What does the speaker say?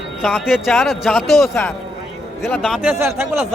দাঁতে চার, জাতেও চার, যেটা দাঁতে চার থাকবে।